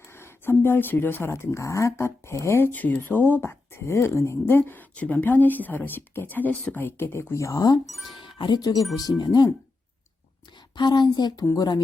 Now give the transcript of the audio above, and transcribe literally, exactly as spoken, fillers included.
선별진료소라든가 카페, 주유소, 마트, 은행 등 주변 편의시설을 쉽게 찾을 수가 있게 되고요. 아래쪽에 보시면은 파란색 동그라미.